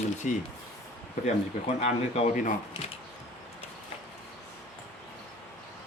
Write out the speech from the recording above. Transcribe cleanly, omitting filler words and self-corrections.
บัญชี พ่อแต้มสิเป็นคนอ่านคือเก่าพี่น้อง